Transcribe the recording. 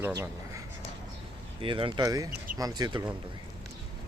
ఏదంటే అది మన చేతిలో ఉంటుంది.